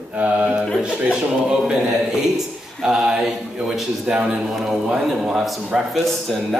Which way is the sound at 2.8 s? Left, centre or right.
Centre.